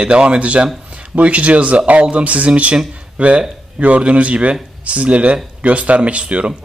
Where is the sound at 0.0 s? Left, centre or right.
Right.